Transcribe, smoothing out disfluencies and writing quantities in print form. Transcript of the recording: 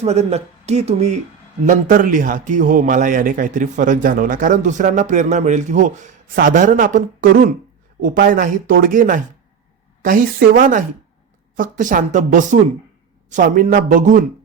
मध्ये नक्की तुम्ही नंतर लिहा की हो, मला याने काहीतरी फरक जाणवला, कारण दुसऱ्यांना प्रेरणा मिळेल की हो, साधारण आपण करून उपाय नाही, तोडगे नाही, काही सेवा नाही, फक्त शांत बसून स्वामींना बघून.